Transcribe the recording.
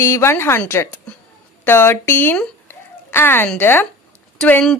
100. 13 and 20.